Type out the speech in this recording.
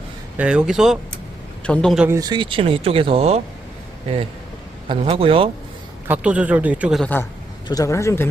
예, 여기서 전동 접이 스위치는 이쪽에서 가능하고요. 각도 조절도 이쪽에서 다 조작을 하시면 됩니다.